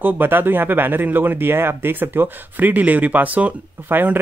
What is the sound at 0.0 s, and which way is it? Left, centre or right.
Speech, right.